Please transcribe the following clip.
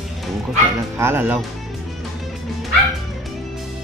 Cũng có thể là khá là lâu.